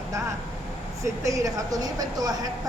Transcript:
Honda City นะครับ ตัวนี้เป็นตัวแฮช